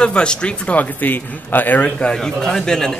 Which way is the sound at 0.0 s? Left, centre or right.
Centre.